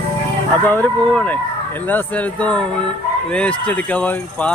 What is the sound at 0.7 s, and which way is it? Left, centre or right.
Speech, centre.